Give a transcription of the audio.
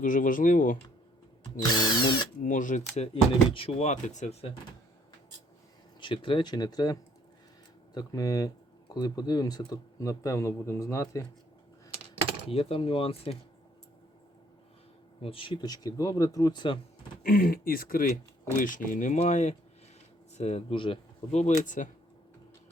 Дуже важливо, може це і не відчувати це все. Чи тре, чи не тре. Так ми, коли подивимося, то напевно будемо знати. Є там нюанси. От щіточки добре труться. Іскри лишньої немає. Це дуже подобається.